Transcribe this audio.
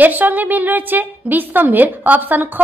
এর সঙ্গে মিল রয়েছে বি স্তম্ভের অপশান খ।